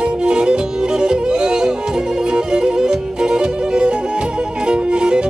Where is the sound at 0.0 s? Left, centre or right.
Right.